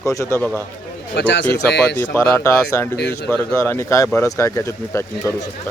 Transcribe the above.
करू शकता बघा, रोटी, चपाती, पराठा, सँडविच, बर्गर आणि काय बरंच काय काय तुम्ही पॅकिंग करू शकता.